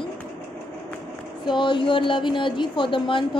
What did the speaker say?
So your love energy for the month